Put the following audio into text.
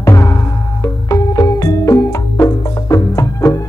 (no speech)